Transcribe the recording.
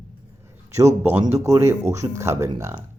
চোখ বন্ধ করে ওষুধ খাবেন না।